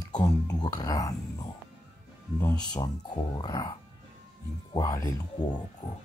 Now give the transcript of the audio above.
Condurranno non so ancora in quale luogo.